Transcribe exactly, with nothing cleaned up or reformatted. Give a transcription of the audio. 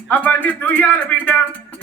అవన్నీ దుయ్యాలి బిడ్డ.